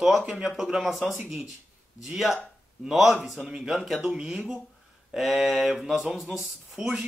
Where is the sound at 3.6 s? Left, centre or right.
Centre.